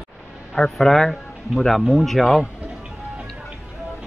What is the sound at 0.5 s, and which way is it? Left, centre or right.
A man's voice, centre.